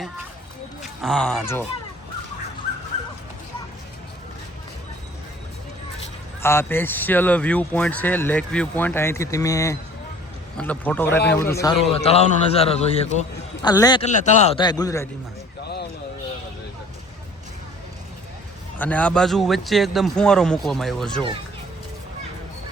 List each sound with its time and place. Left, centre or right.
0.8 s speech: centre
6.4 s speech: centre
11.6 s a man's voice: centre
15.6 s a sound: left
18.8 s speech: centre